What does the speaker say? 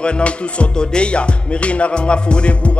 Nan tu soto deya miri na nga fore.